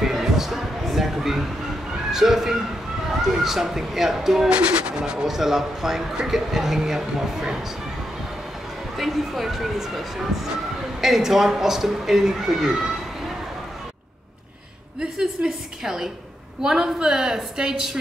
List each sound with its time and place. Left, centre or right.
0.0 s a sound: centre
2.1 s speech: centre
4.5 s speech: right
4.9 s speech: centre
8.9 s speech: centre
15.1 s speech: centre